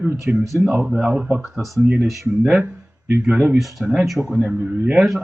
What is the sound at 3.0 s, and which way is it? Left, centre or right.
Speech, right.